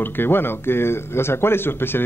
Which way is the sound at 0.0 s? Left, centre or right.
Left.